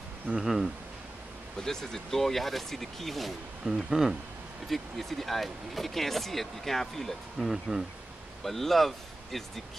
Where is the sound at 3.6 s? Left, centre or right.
Centre.